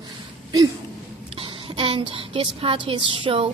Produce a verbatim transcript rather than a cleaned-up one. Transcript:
And this part is show.